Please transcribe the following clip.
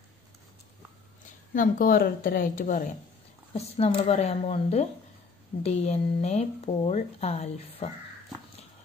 നമുക്ക് ഓരോരുത്തരായിട്ട് പറയാം. ഫസ്റ്റ് നമ്മൾ പറയാൻ പോകുന്നത് DNA Pol alpha.